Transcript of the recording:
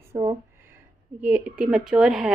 सो ये इतनी मच्योर है।